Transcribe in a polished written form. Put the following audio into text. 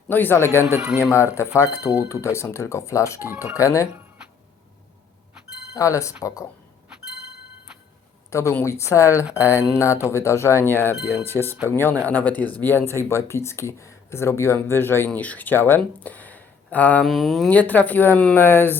No i za legendę tu nie ma artefaktu, tutaj są tylko flaszki i tokeny. Ale spoko. To był mój cel na to wydarzenie, więc jest spełniony, a nawet jest więcej, bo epicki zrobiłem wyżej, niż chciałem. Nie trafiłem z